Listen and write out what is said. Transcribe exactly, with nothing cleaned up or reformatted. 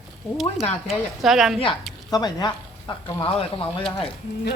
โอ้ยนาแท้อย่าง ช่วยกัน เนี่ยสมัยเนี้ยตักกระเมาอะไรก็เมาไม่ได้